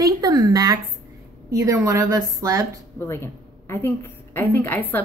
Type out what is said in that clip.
Think the max either one of us slept was like, I think I slept.